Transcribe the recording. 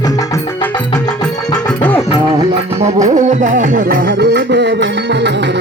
పాలమ్మ పోదాము రారే గోవమ్మలారా.